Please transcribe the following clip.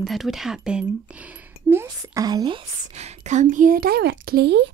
That would happen. Miss Alice, come here directly.